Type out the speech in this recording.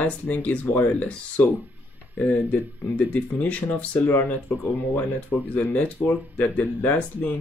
Last link is wireless. So the definition of cellular network or mobile network is a network that the last link.